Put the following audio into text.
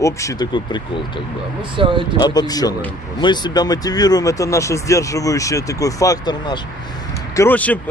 Общий такой прикол, как бы. Да, мы себя этим Обобщенный. Мы себя мотивируем, это наш сдерживающий такой фактор наш. Короче,